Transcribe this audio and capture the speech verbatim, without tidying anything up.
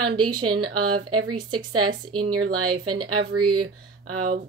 Foundation of every success in your life and every uh,